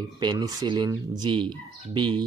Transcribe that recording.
Penicillin G, B.